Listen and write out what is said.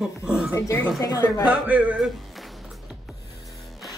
I dare you take another bite.